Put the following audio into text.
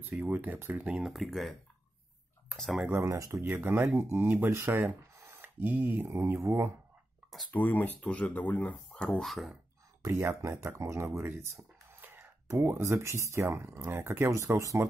Его это абсолютно не напрягает. Самое главное, что диагональ небольшая, и у него стоимость тоже довольно хорошая, приятная, так можно выразиться. По запчастям. Как я уже сказал, что